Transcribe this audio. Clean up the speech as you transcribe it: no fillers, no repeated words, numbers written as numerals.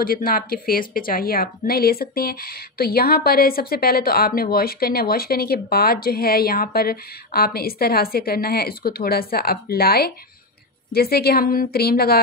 जितना आपके फेस पे चाहिए आप उतना ही ले सकते हैं। तो यहाँ पर सबसे पहले तो आपने वॉश करना है। वॉश करने के बाद जो है यहाँ पर आपने इस तरह से करना है, इसको थोड़ा सा अप्लाई, जैसे कि हम क्रीम लगा।